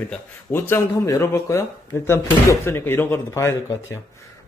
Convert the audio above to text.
옷장도 한번 열어볼까요? 일단 볼 게 없으니까 이런 거라도 봐야 될 것 같아요.